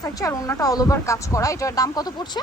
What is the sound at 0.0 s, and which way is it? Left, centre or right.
Speech, centre.